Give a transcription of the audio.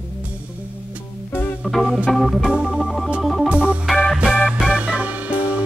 (no speech)